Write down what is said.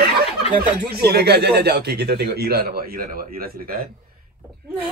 Yang tak jujur. Silakan, jap, jap, jap. Okey, kita tengok Ira nak buat. Ira nak buat. Ira, silakan.